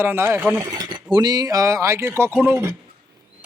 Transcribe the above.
না। এখন উনি আগে কখনো।